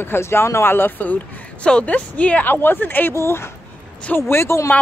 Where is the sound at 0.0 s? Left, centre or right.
Left.